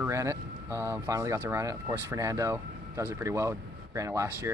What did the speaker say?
Ran it. Finally got to run it. Of course, Fernando does it pretty well. Ran it last year.